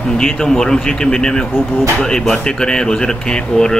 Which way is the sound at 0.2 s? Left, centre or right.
Centre.